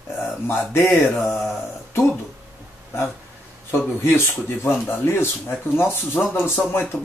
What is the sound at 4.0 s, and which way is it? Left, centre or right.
Speech, left.